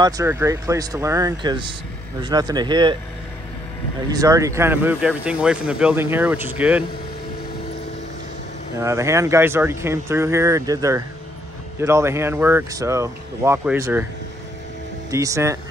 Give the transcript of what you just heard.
Lots are a great place to learn because there's nothing to hit. He's already kind of moved everything away from the building here, which is good. The hand guys already came through here and did all the hand work, so the walkways are decent.